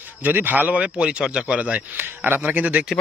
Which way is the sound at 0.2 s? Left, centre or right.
Right.